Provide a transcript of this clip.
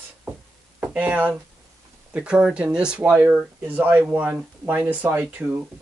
And the current in this wire is I1 minus I2.